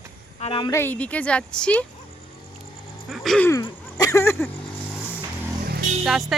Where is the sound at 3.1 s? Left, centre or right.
Centre.